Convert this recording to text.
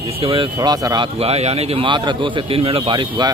जिसकी वजह से थोड़ा सा राहत हुआ है, यानी कि मात्र 2 से 3 मिनट बारिश हुआ है।